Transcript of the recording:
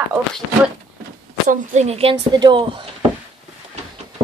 Or if you put something against the door.